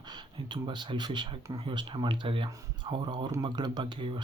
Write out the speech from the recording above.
ನೀನು ತುಂಬ ಸೆಲ್ಫಿಶ್ ಆಗಿ ಯೋಚನೆ ಮಾಡ್ತಾಯಿದ್ದೀಯ. ಅವ್ರು ಅವ್ರ ಮಗಳ ಬಗ್ಗೆ.